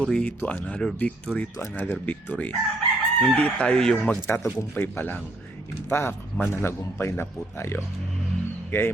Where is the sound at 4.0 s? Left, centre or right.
Left.